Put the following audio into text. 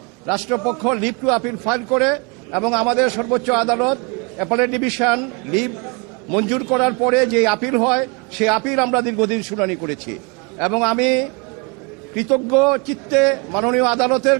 রাষ্ট্রপক্ষ leave to appeal file করে এবং আমাদের সর্বোচ্চ আদালত appellate division leave মঞ্জুর করার পরে যে আপিল হয়, সেই আপিল আমরা দীর্ঘদিন শুনানি করেছি এবং আমি কৃতজ্ঞ চিত্তে মাননীয় আদালতের।